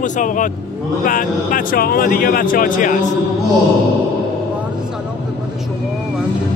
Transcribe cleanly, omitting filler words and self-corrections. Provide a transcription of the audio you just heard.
مسابقات و بچه ها، آمادگی بچه ها چی هست؟ با عرض سلام خدمت شما و همچنین.